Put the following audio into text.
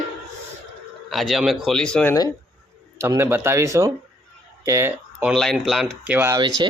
આજે અમે ખોલીશું એને, તમને બતાવીશું કે ઓનલાઈન પ્લાન્ટ કેવા આવે છે.